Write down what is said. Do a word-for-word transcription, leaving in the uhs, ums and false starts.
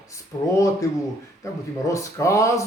спротиву, там потім розказу.